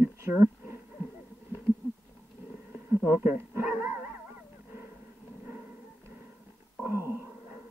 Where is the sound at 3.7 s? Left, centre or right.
Right.